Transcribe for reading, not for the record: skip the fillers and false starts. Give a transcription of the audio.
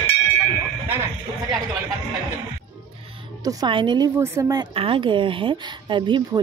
तो फाइनली वो समय आ गया है। अभी।